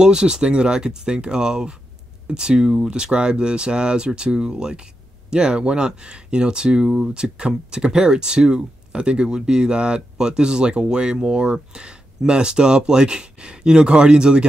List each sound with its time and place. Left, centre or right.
0.0 s speech: right